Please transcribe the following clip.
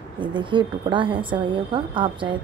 ये देखिए टुकड़ा है सेवैयों का, आप चाहे।